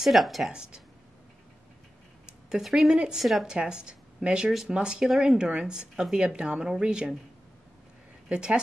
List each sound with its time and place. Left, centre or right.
0.0 s speech: centre
0.5 s speech: centre
2.6 s speech: centre
3.4 s speech: centre
8.3 s speech: centre